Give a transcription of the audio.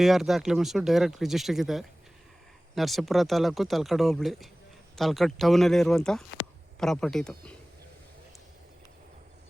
Clear documents, direct ರಿಜಿಸ್ಟ್ರಿಗಿದೆ. Narasipura taluk, Talakadu ಹೋಬಳಿ, ತಲಕಾಡು ಟೌನಲ್ಲಿ ಇರುವಂಥ property ಇದು.